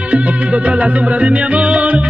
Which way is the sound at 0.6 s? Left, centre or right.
Right.